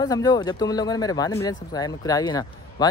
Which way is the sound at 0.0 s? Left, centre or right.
Centre.